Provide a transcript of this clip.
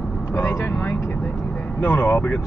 But they don't like it though, do they? No, I'll be getting.